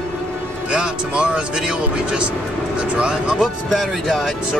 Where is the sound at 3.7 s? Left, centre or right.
Centre.